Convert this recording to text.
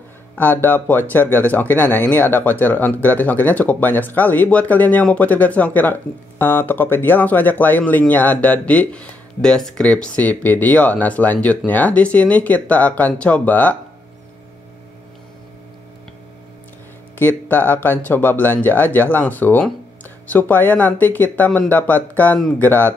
Ada voucher gratis ongkirnya. Nah, ini ada voucher gratis ongkirnya cukup banyak sekali. Buat kalian yang mau voucher gratis ongkir Tokopedia, langsung aja klaim, linknya ada di deskripsi video. Nah, selanjutnya di sini kita akan coba belanja aja langsung supaya nanti kita mendapatkan gratis.